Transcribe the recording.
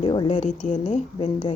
ಒಳ್ಳೆಯ ರೀತಿಯಲ್ಲಿ ಬೆಂದ.